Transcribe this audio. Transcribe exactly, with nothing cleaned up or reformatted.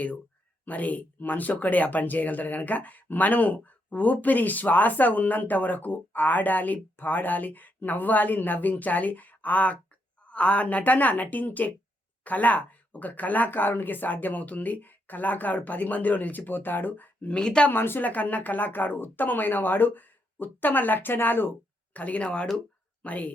మరి మనిషి ఒక్కడే ఆ పని చేయగలుగుతాడు కనుక మనము ఊపిరి శ్వాస ఉన్నంత వరకు ఆడాలి, పాడాలి, నవ్వాలి, నవ్వించాలి. ఆ ఆ నటన నటించే కళ ఒక కళాకారునికి సాధ్యమవుతుంది. కళాకారుడు పది మందిలో నిలిచిపోతాడు. మిగతా మనుషుల కన్నా కళాకారుడు ఉత్తమమైన వాడు, ఉత్తమ లక్షణాలు కలిగిన వాడు. మరి.